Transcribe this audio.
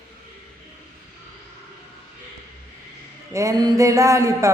എന്തിടാ.